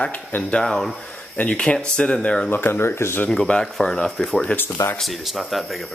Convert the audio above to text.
And down, and you can't sit in there and look under it because it doesn't go back far enough before it hits the back seat. It's not that big of a